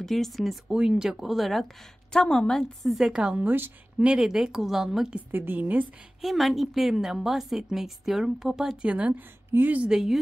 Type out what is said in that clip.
Bilirsiniz oyuncak olarak, tamamen size kalmış nerede kullanmak istediğiniz. Hemen iplerimden bahsetmek istiyorum. Papatyanın %100.